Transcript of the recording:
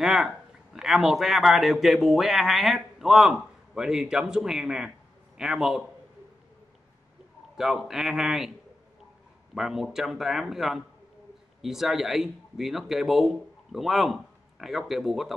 Nha. A1 với A3 đều kề bù với A2 hết, đúng không? Vậy thì chấm xuống hàng nè, A1 cộng A2 bằng 180 con. Vì sao vậy? Vì nó kề bù, đúng không? Hai góc kề bù có tổng.